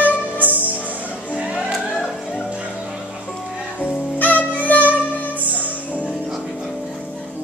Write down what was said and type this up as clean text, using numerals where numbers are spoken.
At night.